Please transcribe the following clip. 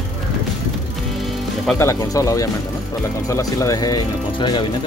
Me falta la consola, obviamente, ¿no? Pero la consola sí la dejé en el consejo de gabinete.